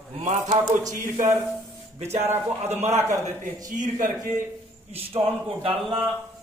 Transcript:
माथा को चीर कर बेचारा को अधमरा कर देते हैं, चीर करके स्टोन को डालना।